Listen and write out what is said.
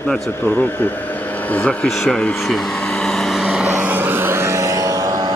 15 року, захищаючи.